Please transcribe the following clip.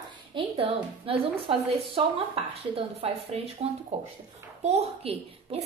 Então, nós vamos fazer só uma parte, tanto faz frente quanto costa. Por quê?